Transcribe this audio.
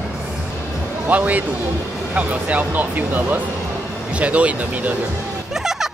One way to help yourself not feel nervous, you shadow in the middle here.